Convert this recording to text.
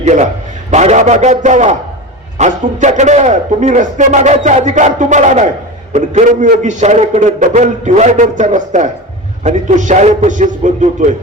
गेला. भागाभागात जावा. आज तुमच्याकडे तुम्ही रस्ते मागायचा अधिकार तुम्हाला नाही, पण कर्मयोगी शाळेकडे डबल डिवायडरचा रस्ता आहे आणि तो शाळेपाशीच बंद होतोय.